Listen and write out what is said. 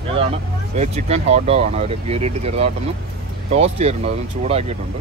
ഇതാണ് chicken hot dog ആണ്. അവർ കീറിയിട്ട് ചെറുതായിട്ടൊന്ന് ടോസ്റ്റ് ചെയ്തിട്ടുണ്ട്, അതൊന്ന് ചൂടാക്കിയിട്ടുണ്ട്.